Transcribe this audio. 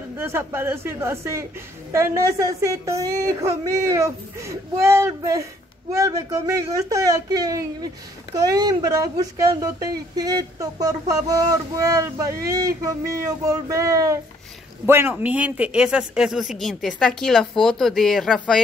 Desaparecido así. Te necesito, hijo mío. Vuelve, vuelve conmigo. Estoy aquí en Coimbra buscándote, hijito. Por favor, vuelva, hijo mío, volvé. Bueno, mi gente, esa es lo siguiente. Está aquí la foto de Rafael.